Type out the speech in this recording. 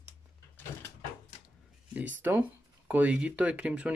Listo. Codiguito de Crimson.